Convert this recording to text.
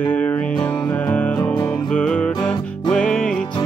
Carrying that old burden way too.